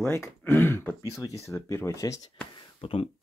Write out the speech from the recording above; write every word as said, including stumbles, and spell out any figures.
Лайк, подписывайтесь, это первая часть. Потом.